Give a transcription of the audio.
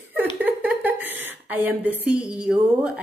I am the CEO.